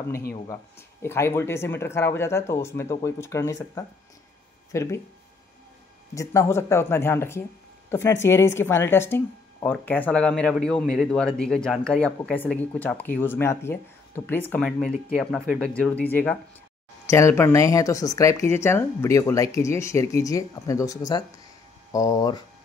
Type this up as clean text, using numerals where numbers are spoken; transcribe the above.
नहीं होगा। एक हाई वोल्टेज से मीटर ख़राब हो जाता है तो उसमें तो कोई कुछ कर नहीं सकता, फिर भी जितना हो सकता है उतना ध्यान रखिए। तो फ्रेंड्स ये रही इसकी फाइनल टेस्टिंग। और कैसा लगा मेरा वीडियो, मेरे द्वारा दी गई जानकारी आपको कैसे लगी, कुछ आपकी यूज़ में आती है तो प्लीज़ कमेंट में लिख के अपना फीडबैक ज़रूर दीजिएगा। चैनल पर नए हैं तो सब्सक्राइब कीजिए चैनल, वीडियो को लाइक कीजिए, शेयर कीजिए अपने दोस्तों के साथ। और।